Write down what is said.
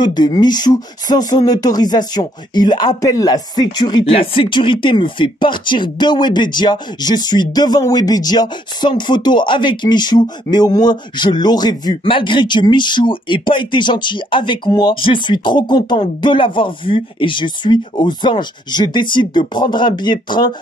De Michou sans son autorisation. Il appelle la sécurité. La sécurité me fait partir de Webedia. Je suis devant Webedia sans photo avec Michou, mais au moins je l'aurais vu. Malgré que Michou ait pas été gentil avec moi, je suis trop content de l'avoir vu et je suis aux anges. Je décide de prendre un billet de train.